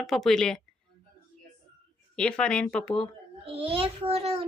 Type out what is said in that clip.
ಪಾಪು ಇಲ್ಲಿ. A for ಏನು ಪಾಪು? A for.